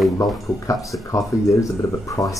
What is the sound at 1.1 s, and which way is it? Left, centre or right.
Speech, left.